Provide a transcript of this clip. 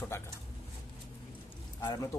টাকা। আর আমরা তো।